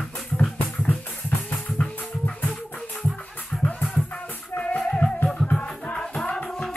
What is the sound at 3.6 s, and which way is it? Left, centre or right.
Music, left.